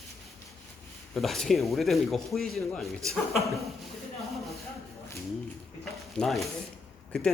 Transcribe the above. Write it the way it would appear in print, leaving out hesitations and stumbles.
나중에 오래되면 이거 허해지는 거 아니겠지? 그때 그냥 한번 더 칠하면 되죠. 그쵸? Nice. 그때.